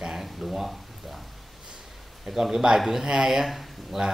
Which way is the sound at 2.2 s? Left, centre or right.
Centre.